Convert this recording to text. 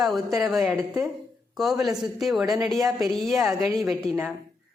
உத்தரவை அடுத்து கோவிலை சுற்றி உடனடியாக பெரிய அகழி வெட்டினா.